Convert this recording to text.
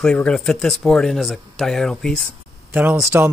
We're going to fit this board in as a diagonal piece. Then I'll install